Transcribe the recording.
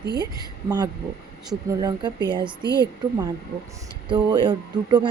দিয়ে মাখবো, শুকনো লঙ্কা পেঁয়াজ দিয়ে একটু মাখবো। তো দুটো।